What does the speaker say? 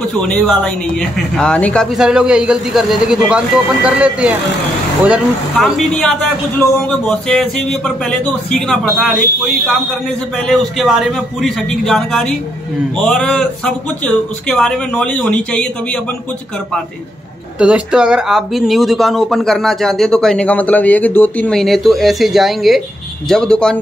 कुछ होने वाला ही नहीं है। हाँ नहीं, काफ़ी सारे लोग यही गलती कर देते कि दुकान तो ओपन कर लेते हैं, उधर काम भी नहीं आता है कुछ लोगों के, बहुत से ऐसे भी है, पर पहले तो सीखना पड़ता है। कोई काम करने से पहले उसके बारे में पूरी सटीक जानकारी और सब कुछ उसके बारे में नॉलेज होनी चाहिए, तभी अपन कुछ कर पाते हैं। तो दोस्तों अगर आप भी न्यू दुकान ओपन करना चाहते हैं तो कहने का मतलब ये है कि 2-3 महीने तो ऐसे जाएंगे जब दुकान।